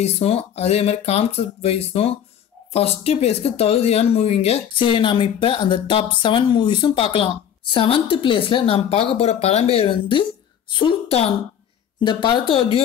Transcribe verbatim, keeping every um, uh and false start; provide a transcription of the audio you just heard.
வைஸும் அதே மாதிரி கான்செப்ட் வைஸும் ஃபஸ்ட்டு பிளேஸ்க்கு தகுதியான மூவிங்க. சரி, நாம் இப்போ அந்த டாப் செவன் மூவிஸும் பார்க்கலாம். செவன்த் பிளேஸில் நாம் பார்க்க போகிற படம் பேர் வந்து சுல்தான். இந்த படத்தோட.